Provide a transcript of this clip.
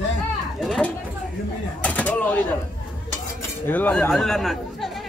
இதெல்லாம் அது வேற.